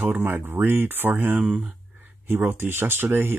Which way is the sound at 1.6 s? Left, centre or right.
Right.